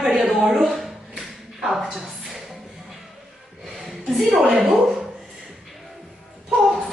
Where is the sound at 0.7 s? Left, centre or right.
Centre.